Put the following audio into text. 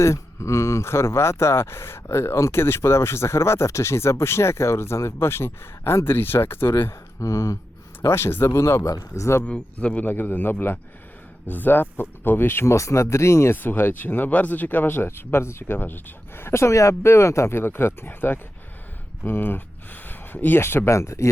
Chorwata, on kiedyś podawał się za Chorwata, wcześniej za Bośniaka, urodzony w Bośni, Andricza, który no właśnie zdobył Nobel, zdobył Nagrodę Nobla za powieść Most na Drinie, słuchajcie. No bardzo ciekawa rzecz, bardzo ciekawa rzecz. Zresztą ja byłem tam wielokrotnie, tak? I jeszcze będę.